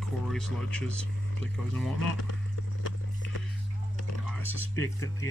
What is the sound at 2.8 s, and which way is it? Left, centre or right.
Clip-clop, left.